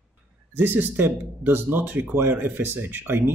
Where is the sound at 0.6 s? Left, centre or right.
Right.